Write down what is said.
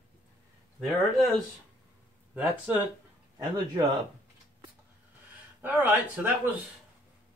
There it is. That's it. And the job. All right, so that was